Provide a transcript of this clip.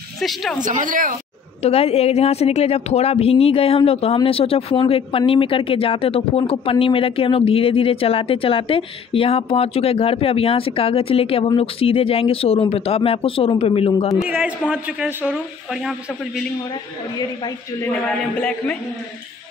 System, समझ रहे हो। तो गाइस एक जगह से निकले, जब थोड़ा भींगी गए हम लोग तो हमने सोचा फ़ोन को एक पन्नी में करके जाते, तो फ़ोन को पन्नी में रख के हम लोग धीरे धीरे चलाते चलाते यहाँ पहुँच चुके हैं घर पे। अब यहाँ से कागज़ लेके अब हम लोग सीधे जाएंगे शोरूम पे। तो अब मैं आपको शोरूम पे मिलूंगा। गाइस पहुँच चुके हैं शोरूम और यहाँ पे सब कुछ बिलिंग हो रहा है। और ये रही बाइक जो लेने वाले हैं ब्लैक में।